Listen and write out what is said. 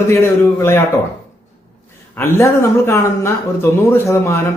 പ്രകൃതിയുടെ ഒരു വിളയാട്ടമാണ്. അല്ലാതെ നമ്മൾ കാണുന്ന ഒരു 90%